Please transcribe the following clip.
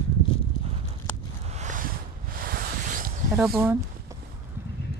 여러분.